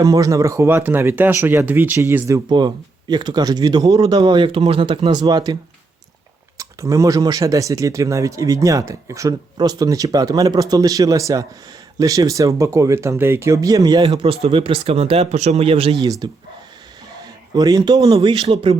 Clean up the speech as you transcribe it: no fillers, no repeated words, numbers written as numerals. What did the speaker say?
Можна врахувати навіть те, що я двічі їздив по, як то кажуть, від гору давав, як то можна так назвати. То ми можемо ще 10 літрів навіть і відняти, якщо просто не чіпати. У мене просто лишився в бакові там деякий об'єм, я його просто виприскав на те, по чому я вже їздив. Орієнтовно вийшло приблизно.